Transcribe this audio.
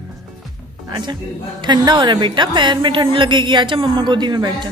अच्छा ठंडा हो रहा है बेटा, पैर में ठंड लगेगी। आजा मम्मा गोदी में बैठ जा।